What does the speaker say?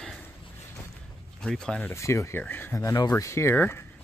Replanted a few here. And then over here,